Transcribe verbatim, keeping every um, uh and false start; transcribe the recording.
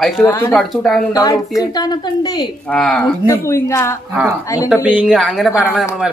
അതിക്ക് കുറച്ച് കടിച്ചു കൂട്ടാനുണ്ടാവില്ല കുട്ടിയെ. കൂട്ടാനൊക്കെ ഉണ്ട്. ആ. മുട്ട പുഴുങ്ങ. ആ, മുട്ട പീങ്ങ അങ്ങനെ പറയണ നമ്മൾ.